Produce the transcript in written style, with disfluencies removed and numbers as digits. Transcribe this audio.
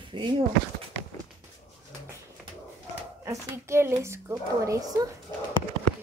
Frío. Así que let's go por eso.